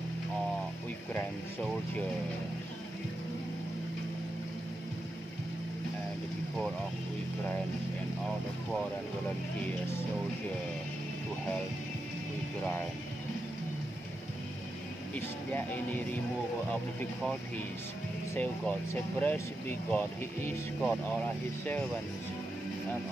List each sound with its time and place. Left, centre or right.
9.7 s speech: centre
15.1 s speech: centre
18.3 s speech: centre